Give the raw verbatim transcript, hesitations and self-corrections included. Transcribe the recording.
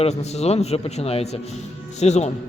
Зараз на сезон вже починається. Сезон.